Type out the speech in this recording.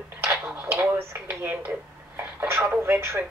And wars can be ended. A troubled veteran.